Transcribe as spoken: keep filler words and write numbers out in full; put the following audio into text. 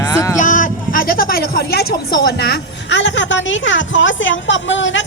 สุดยอดอ่ะเดี๋ยวต่อไปเดี๋ยวขออนุญาตชมโซนนะเอาละค่ะ ตอนนี้ค่ะ ขอเสียงปรบมือนะคะ